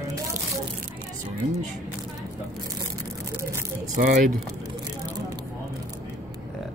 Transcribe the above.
Syringe. Inside.